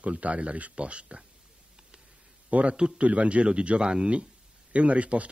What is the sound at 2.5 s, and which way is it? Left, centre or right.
A man's voice, right.